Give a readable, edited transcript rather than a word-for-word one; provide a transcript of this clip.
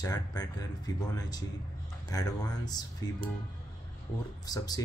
Chart pattern, Fibonacci, advance fibo और सबसे।